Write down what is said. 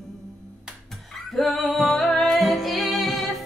But what if